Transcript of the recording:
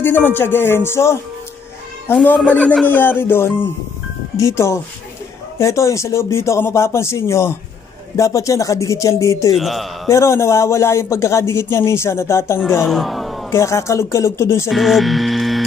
Hindi naman tiyagain. So, ang normally nangyayari doon, dito, eto yung sa loob dito, kung mapapansin nyo, dapat yan nakadikit yan dito eh. Pero nawawala yung pagkakadikit niya minsan, natatanggal. Kaya kakalog-kalog to dun sa loob.